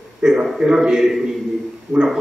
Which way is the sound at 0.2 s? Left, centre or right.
Centre.